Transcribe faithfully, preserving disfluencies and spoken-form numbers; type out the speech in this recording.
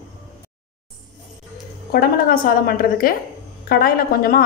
குடமிளகாய் சாதம் பண்ணுறதுக்கு கடாயில் கொஞ்சமாக